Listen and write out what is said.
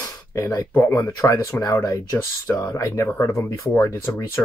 And I bought one to try this one out. I'd never heard of them before. I did some research.